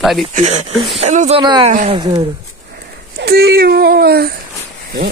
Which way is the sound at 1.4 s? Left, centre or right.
Right.